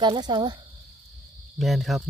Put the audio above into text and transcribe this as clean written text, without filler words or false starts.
กันนะสัง แม่นครับ